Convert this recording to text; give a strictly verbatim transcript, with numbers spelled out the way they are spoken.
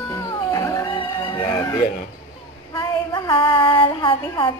Grabe, ano? Hi, mahal! Happy, happy.